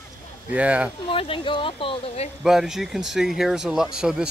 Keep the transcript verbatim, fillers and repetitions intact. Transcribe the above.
Yeah. More than go up all the way. But as you can see, here's a lot. So this